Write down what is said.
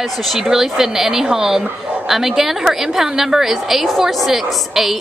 So she'd really fit in any home. Again, her impound number is A468.